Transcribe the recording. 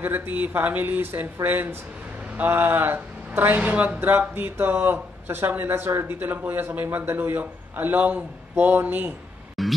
Celebrity families and friends. Try nyo mag-drop dito sa shop nila, sir. Dito lang po yan sa may Mandaluyong along Boni.